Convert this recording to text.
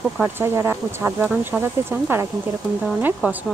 খরচা যারা ছাদ বাগান সাজাতে চান তারা কিন্তু এরকম ধরনের কসমস।